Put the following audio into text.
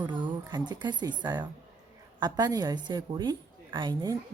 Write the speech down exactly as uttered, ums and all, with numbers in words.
간직할 수 있어요. 아빠는 열쇠고리, 아이는